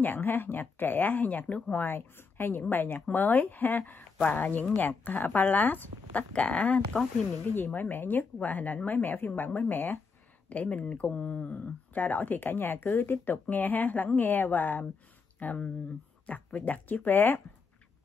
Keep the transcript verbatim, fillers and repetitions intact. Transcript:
Nhận ha, nhạc trẻ hay nhạc nước ngoài hay những bài nhạc mới ha, và những nhạc ballad, tất cả có thêm những cái gì mới mẻ nhất và hình ảnh mới mẻ, phiên bản mới mẻ để mình cùng trao đổi. Thì cả nhà cứ tiếp tục nghe ha, lắng nghe và um, đặt đặt chiếc vé.